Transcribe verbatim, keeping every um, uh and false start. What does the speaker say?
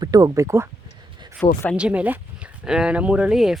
ಬಿಟ್ಟು ಹೋಗಬೇಕು. ಸೊ ಸಂಜೆ ಮೇಲೆ ನಮ್ಮೂರಲ್ಲಿ.